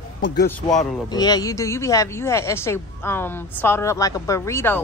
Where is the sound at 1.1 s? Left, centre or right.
Centre.